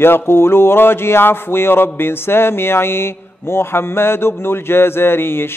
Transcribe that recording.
يقول راجي عفو رب سامعي محمد بن الجزري.